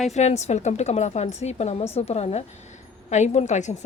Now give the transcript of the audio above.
Hi friends, welcome to Kamala Fancy. இப்போ நம்ம சூப்பரான ஐம்பொன் கலெக்ஷன்ஸ்.